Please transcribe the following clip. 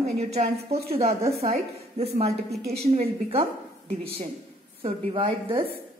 When you transpose to the other side, this multiplication will become division. So divide this.